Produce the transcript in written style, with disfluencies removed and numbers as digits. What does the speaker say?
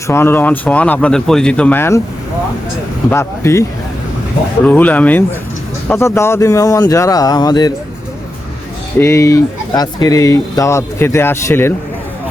সোহানুর রহমান সোহান, আপনাদের পরিচিত ম্যান, বাপ্পি, রুহুল আমিন, অর্থাৎ দাওয়াতি মেহমান যারা আমাদের এই আজকের এই দাওয়াত খেতে আসছিলেন।